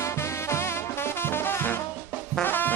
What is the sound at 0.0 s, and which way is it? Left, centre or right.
Music, left.